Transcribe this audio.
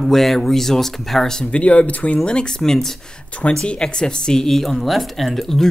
Hardware resource comparison video between Linux Mint 20 XFCE on the left and